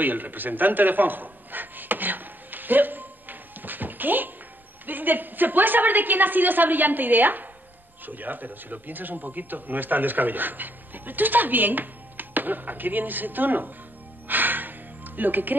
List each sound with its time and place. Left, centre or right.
0.0 s a sound: right
4.8 s speech: right
14.2 s music: right